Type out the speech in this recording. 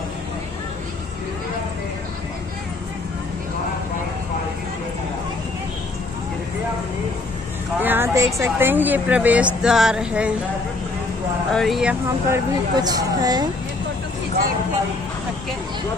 यहाँ देख सकते हैं ये प्रवेश द्वार है और यहाँ पर भी कुछ है।